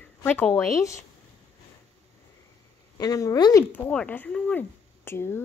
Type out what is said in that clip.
Like always. And I'm really bored. I don't know what to do.